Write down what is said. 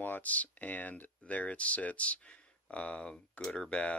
Watts, and there it sits, good or bad.